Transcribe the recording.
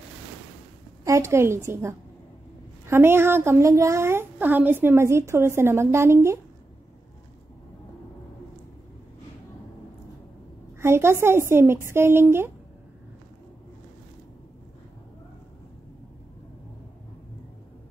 Add कर लीजिएगा। हमें यहाँ कम लग रहा है तो हम इसमें मज़ीद थोड़ा सा नमक डालेंगे। हल्का सा इसे मिक्स कर लेंगे।